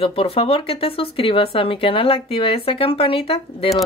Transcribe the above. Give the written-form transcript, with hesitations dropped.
Por favor que te suscribas a mi canal, activa esa campanita de